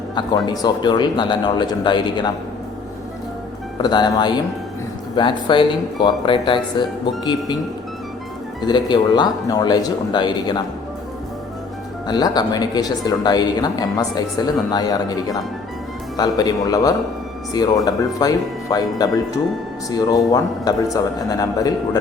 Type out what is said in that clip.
Accounting സോഫ്റ്റ്വെയറിൽ നല്ല knowledge ഉണ്ടായിരിക്കണം. പ്രധാനമായും VAT filing, corporate tax, book keeping ഇതിലൊക്കെയുള്ള knowledge ഉണ്ടായിരിക്കണം. നല്ല കമ്മ്യൂണിക്കേഷൻ സ്കിൽ ഉണ്ടായിരിക്കണം. എംഎസ് എക്സൽ നന്നായി അറിഞ്ഞിരിക്കണം. താല്പര്യമുള്ളവർ 0555220177 എന്ന നമ്പറിൽ ഉടൻ.